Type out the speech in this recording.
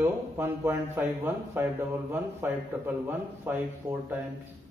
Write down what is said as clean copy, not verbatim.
1.51, 511, 511, 5 4 times.